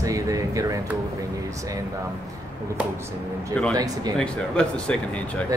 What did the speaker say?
See you there and get around to all the venues, and we'll look forward to seeing you then, Jeff. Good on you. Thanks again. Thanks, Darryl. That's the second handshake.